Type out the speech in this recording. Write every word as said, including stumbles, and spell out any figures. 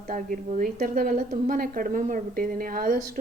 ಆಗಿರ್ಬೋದು, ಈ ಥರದವೆಲ್ಲ ತುಂಬಾ ಕಡಿಮೆ ಮಾಡಿಬಿಟ್ಟಿದ್ದೀನಿ ಆದಷ್ಟು.